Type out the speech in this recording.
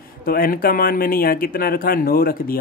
तो n का मान मैंने यहाँ कितना रखा, 9 रख दिया।